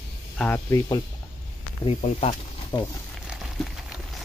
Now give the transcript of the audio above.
Triple pack to.